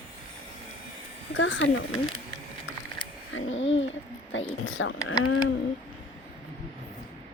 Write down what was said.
ก็ขนม อันนี้ไปอีกสองอัน